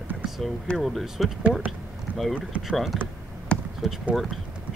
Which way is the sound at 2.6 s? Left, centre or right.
Centre.